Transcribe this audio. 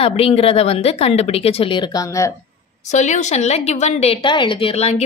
அப்படிங்கிறத வந்து கண்டுபிடிக்க சொல்லியிருக்காங்க. சொல்யூஷனில் கிவன் டேட்டா எழுதிடலாம்.